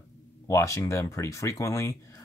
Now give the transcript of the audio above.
washing them pretty frequently.